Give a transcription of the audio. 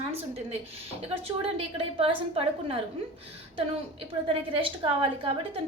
Chance ఉంటుంది. ఇక్కడ చూడండి, ఇక్కడ ఈ పర్సన్ పడుకున్నారు. తను ఇప్పుడు తనకి రెస్ట్ కావాలి కాబట్టి తను.